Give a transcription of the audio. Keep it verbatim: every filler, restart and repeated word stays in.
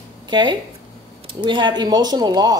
Okay? We have emotional loss.